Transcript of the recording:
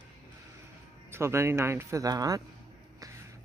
$12.99 for that.